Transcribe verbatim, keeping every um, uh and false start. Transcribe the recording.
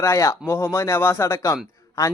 മുഹമ്മദ് നവാസ് അടക്കം.